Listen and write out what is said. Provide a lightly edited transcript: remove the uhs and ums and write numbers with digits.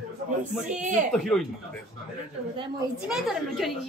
嬉しい。ずっと広いんで。ありがとうございます。もう1メートルの距離に。